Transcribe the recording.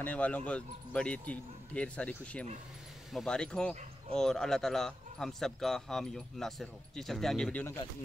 वालों को बड़ी ईद की ढेर सारी खुशियाँ मुबारक हों और अल्लाह ताला हम सब का हामी नासिर हो। जी चलते हैं आगे वीडियो।